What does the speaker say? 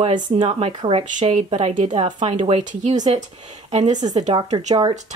Was not my correct shade, but I did find a way to use it. And this is the Dr. Jart.